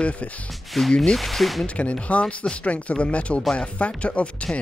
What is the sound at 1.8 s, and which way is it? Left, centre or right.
Speech, left.